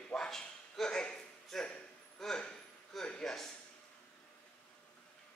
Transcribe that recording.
Watch. Good. Hey, sit. Good. Good. Yes.